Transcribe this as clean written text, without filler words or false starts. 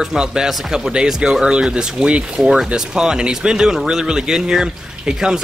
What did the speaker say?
Largemouth bass a couple days ago earlier this week for this pond, and he's been doing really, really good in here. He comes